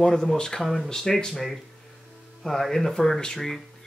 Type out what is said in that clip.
One of the most common mistakes made in the fur industry.